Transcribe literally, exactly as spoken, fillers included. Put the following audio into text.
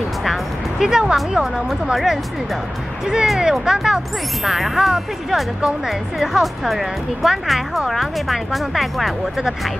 紧张。其实这网友呢，我们怎么认识的？就是我刚到 Twitch 嘛，然后 Twitch 就有一个功能是 host 人，你关台后，然后可以把你观众带过来我这个台。